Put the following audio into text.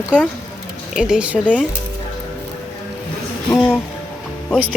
Ну-ка, іди сюди. О, ось.